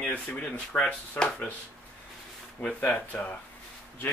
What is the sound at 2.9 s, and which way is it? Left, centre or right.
Speech, left.